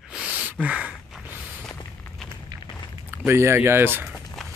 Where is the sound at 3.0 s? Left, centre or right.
Right.